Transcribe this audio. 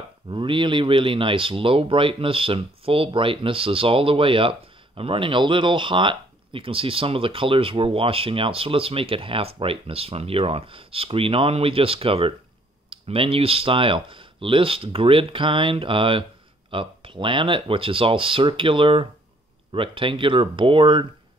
Really, really nice. Low brightness and full brightness is all the way up. I'm running a little hot. You can see some of the colors were washing out, so let's make it half brightness from here on. Screen on, we just covered. Menu style, list, grid kind, a planet, which is all circular, rectangular board.